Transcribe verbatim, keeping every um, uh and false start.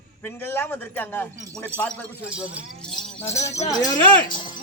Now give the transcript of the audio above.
பெண்கள் எல்லாம் வந்திருக்காங்க, உன்னை பார்ப்பதற்கு சொல்லிட்டு வந்திருக்கேன். மகாராஜா.